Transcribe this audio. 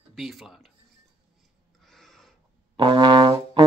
B flat.